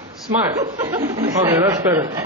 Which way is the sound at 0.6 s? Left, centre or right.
Centre.